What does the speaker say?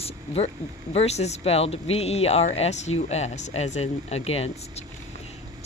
Versus spelled V-E-R-S-U-S, as in against.